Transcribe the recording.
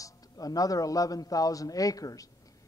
Another 11,000 acres.